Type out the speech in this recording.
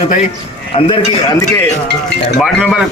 అందరికీ. అందుకే ward member.